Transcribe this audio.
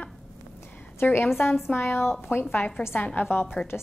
Through AmazonSmile, 0.5% of all purchases.